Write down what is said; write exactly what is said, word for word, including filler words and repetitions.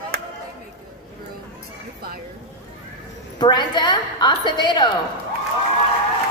Brenda Acevedo.